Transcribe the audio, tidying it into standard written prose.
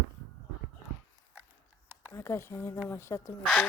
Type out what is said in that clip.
Arkadaşlar, yeniden başlattım videoyu.